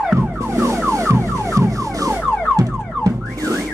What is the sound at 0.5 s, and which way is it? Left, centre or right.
Car alarm, right.